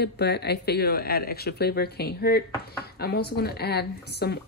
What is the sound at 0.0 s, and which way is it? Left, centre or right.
Speech, left.